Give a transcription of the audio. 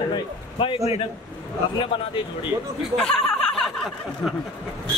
भाई एक मिनट, हमने बना दी जोड़ी।